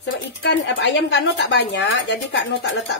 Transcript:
Sebab ayam Kak Noh tak banyak, jadi Kak Noh tak letak.